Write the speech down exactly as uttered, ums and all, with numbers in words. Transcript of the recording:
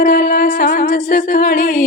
सांज सकाळी.